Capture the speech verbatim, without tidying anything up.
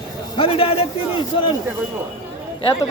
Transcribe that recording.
খালি ডাইরেক্ট তিরিশ ধরেন। এত।